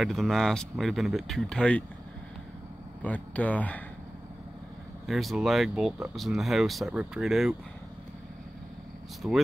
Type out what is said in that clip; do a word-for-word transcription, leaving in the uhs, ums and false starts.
To the mast might have been a bit too tight, but uh, there's the lag bolt that was in the house that ripped right out. So the way